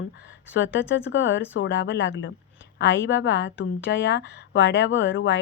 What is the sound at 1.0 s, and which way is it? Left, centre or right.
A woman's voice, left.